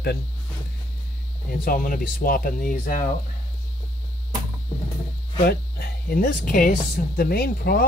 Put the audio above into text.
And so I'm going to be swapping these out. But in this case, the main problem